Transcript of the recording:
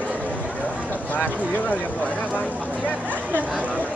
มาที่เยอะก็เรียบร้อยนะบ้าง